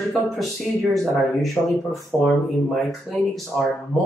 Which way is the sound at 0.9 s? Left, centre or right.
Centre.